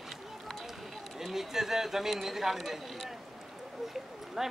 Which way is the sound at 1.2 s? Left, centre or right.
Centre.